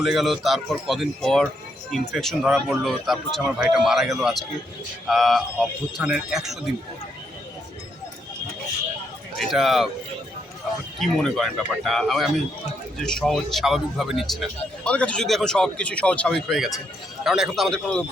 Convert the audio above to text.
চলে গেল, তারপর কদিন পর ইনফেকশন ধরা পড়লো, তারপর হচ্ছে আমার ভাইটা মারা গেল আজকে অভ্যুত্থানের 100 দিন পর। এটা আপনি কি মনে করেন ব্যাপারটা? আমি যে সহজ স্বাভাবিকভাবে নিচ্ছি না। আমাদের কাছে যদি এখন সব কিছু সহজ স্বাভাবিক হয়ে গেছে, কারণ এখন তো আমাদের কোনো